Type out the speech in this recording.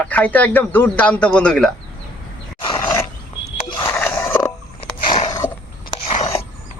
খাইতে একদম দুর্দান্ত বন্ধুগুলা।